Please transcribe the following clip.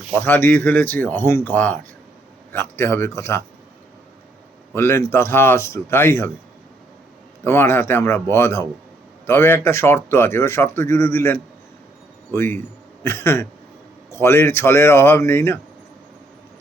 কথা দিয়ে ফেলেছে, অহংকার, রাখতে হবে কথা। বললেন তথাস্তু, তাই হবে, তোমার হাতে আমরা বধ হব, তবে একটা শর্ত আছে। এবার শর্ত জুড়ে দিলেন, ওই খলের ছলের অভাব নেই না।